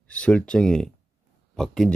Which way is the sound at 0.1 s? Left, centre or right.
Centre.